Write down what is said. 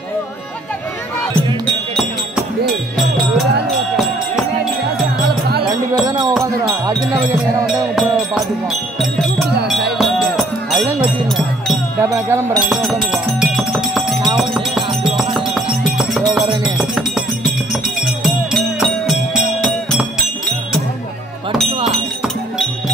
ரெண்டு பேர் தானே உட்காந்துருவோம். அர்ஜென்ட்டாக கொஞ்சம் நேரம் வந்து அவங்க போய் பார்த்துப்போம். அதுதான் வச்சுருந்தேன். நான் கிளம்புறேன், வந்து உட்காந்துக்குவோம். நான் வரேனே.